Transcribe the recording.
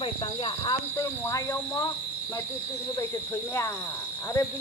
Bai tang ya, amtui mungha yagmo, mai tui tui ni bai se thoi mai ya. Are.